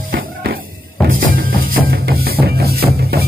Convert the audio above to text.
(no speech)